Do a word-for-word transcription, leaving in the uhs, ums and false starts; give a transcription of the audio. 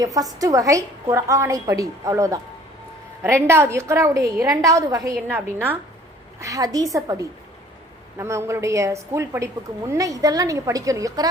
First வகை குர்ஆனை படி, அவ்வளோதான். ரெண்டாவது இக்ராவுடைய இரண்டாவது வகை என்ன அப்படின்னா ஹதீஸை படி. நம்ம உங்களுடைய ஸ்கூல் படிப்புக்கு முன்னே இதெல்லாம் நீங்கள் படிக்கணும். இக்ரா.